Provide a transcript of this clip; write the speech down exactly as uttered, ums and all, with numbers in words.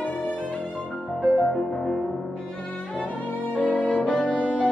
(no speech)